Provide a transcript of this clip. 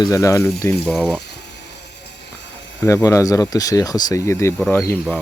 ജലാലുദ്ദീൻ ബാവ, അതേപോലെ ഹസരത്ത് ഷെയ്ഖ് സയ്യിദ് ഇബ്രാഹിം ബാവ.